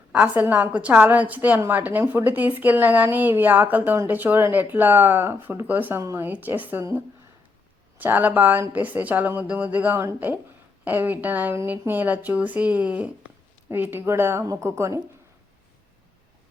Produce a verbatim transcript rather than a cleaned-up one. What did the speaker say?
అసలు నాకు చాలా నచ్చుతాయి అన్నమాట. నేను ఫుడ్ తీసుకెళ్ళినా కానీ ఇవి ఆకలితో ఉంటే చూడండి ఎట్లా ఫుడ్ కోసం ఇచ్చేస్తుంది. చాలా బాగా అనిపిస్తాయి, చాలా ముద్దు ముద్దుగా ఉంటాయి. వీటిని అన్నిటిని ఇలా చూసి వీటికి కూడా మొక్కుకొని.